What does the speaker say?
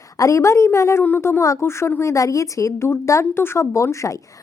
আর এবার এই মেলার অন্যতম আকর্ষণ হয়ে দাঁড়িয়েছে দুর্দান্ত সব বনসাই।